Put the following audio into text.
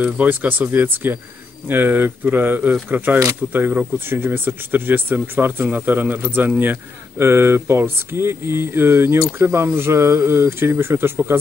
Wojska sowieckie, które wkraczają tutaj w roku 1944 na teren rdzennie Polski. I nie ukrywam, że chcielibyśmy też pokazać.